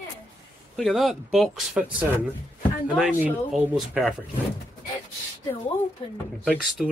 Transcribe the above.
Look at that, the box fits in, and I mean almost perfectly. It's still open. Big storage.